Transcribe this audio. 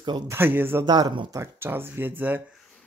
Oddaję za darmo, tak? Czas, wiedzę.